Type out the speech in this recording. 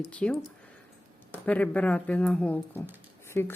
Перебирати на голку.